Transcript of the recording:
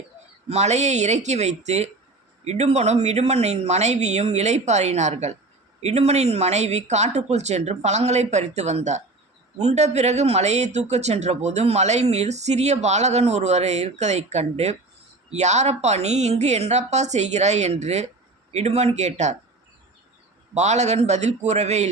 மலையை இறக்கி வைத்து இடும்பனும் இடும்பனின் மனைவியும் இளைப்பாறினார்கள். இடும்பனின் மனைவி காட்டுக்குள் சென்று பழங்களை பறித்து வந்தார். உண்ட பிறகு மலையை தூக்கச் சென்றபோது மலை மேல் சிறிய பாலகன் ஒருவர் இருப்பதைக் கண்டு, யாரப்பா நீ, இங்கு என்னப்பா செய்கிறாய் என்று இடும்பன் கேட்டார். பாலகன் பதில் கூறவே.